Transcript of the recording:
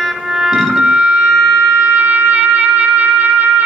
(no speech)